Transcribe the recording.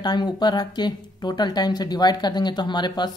Time ऊपर रख के टोटल टाइम से डिवाइड कर देंगे तो हमारे पास।